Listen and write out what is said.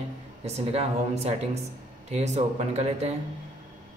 जैसे लिखा है होम सेटिंग्स, ठीक है, इसे ओपन कर लेते हैं।